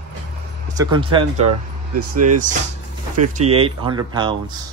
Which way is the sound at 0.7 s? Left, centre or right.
Centre.